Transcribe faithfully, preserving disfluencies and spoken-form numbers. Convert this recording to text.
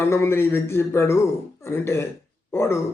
అన్నం ఉందని ఈ వ్యక్తి చెప్పాడు అని అంటే వాడు.